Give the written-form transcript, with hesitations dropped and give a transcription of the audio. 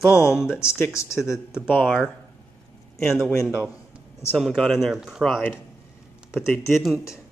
Foam that sticks to the bar and the window. And someone got in there and pried, but they didn't.